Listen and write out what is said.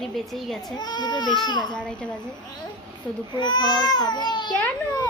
বেঁচেই গেছে, দুটো বেশি বাজে, 2:30 বাজে। তো দুপুরের খাওয়াও খাবো। কেন?